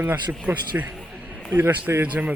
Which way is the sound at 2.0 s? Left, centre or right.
Right.